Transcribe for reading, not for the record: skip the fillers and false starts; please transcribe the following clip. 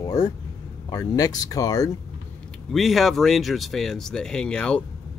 Our next card, we have Rangers fans that hang out.